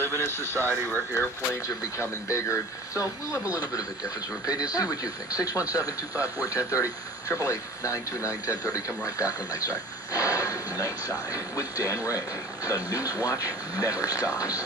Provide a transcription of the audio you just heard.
Live in a society where airplanes are becoming bigger. So we'll have a little bit of a difference of opinion. See what you think. 617-254-1030, 888-929-1030. Come right back on Nightside. Nightside with Dan Ray. The News Watch never stops.